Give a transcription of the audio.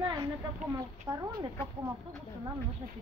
Знаем, на каком пароме, к какому автобусу нам нужно.